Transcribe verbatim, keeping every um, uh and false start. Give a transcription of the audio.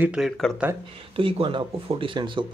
ही trade करता है तो ये कॉइन आपको फोर्टी सेंट से ऊपर।